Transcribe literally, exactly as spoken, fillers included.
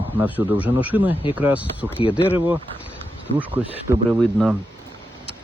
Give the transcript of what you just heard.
На всю довжину шини якраз сухе дерево, стружку ось добре видно.